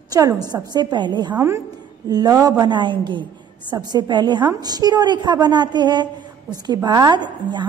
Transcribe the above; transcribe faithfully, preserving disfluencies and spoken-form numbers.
चलो सबसे पहले हम ल बनाएंगे। सबसे पहले हम शिरोरेखा बनाते हैं, उसके बाद यहाँ।